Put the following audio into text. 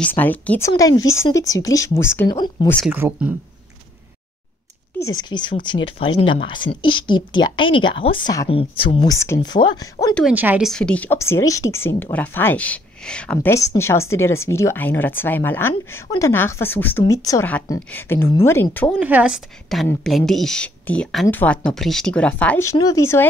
Diesmal geht's um dein Wissen bezüglich Muskeln und Muskelgruppen. Dieses Quiz funktioniert folgendermaßen. Ich gebe dir einige Aussagen zu Muskeln vor und du entscheidest für dich, ob sie richtig sind oder falsch. Am besten schaust du dir das Video ein- oder zweimal an und danach versuchst du mitzuraten. Wenn du nur den Ton hörst, dann blende ich die Antworten, ob richtig oder falsch, nur visuell.